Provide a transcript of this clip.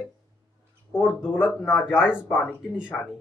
और दौलत नाजायज़ पाने की निशानी।